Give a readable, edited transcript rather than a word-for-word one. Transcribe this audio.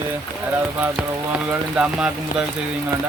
யாராவது பார்க்குற உறவுகள் இந்த அம்மாவுக்கு உதவி செய்தீங்களா?